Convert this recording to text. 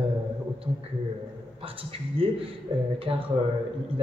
autant que particulier, car il